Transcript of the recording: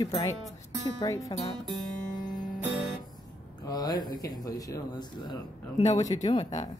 Too bright. Too bright for that. Oh, I can't play shit on this because I don't know what you're doing with that.